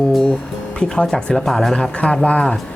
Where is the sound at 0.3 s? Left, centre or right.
Left.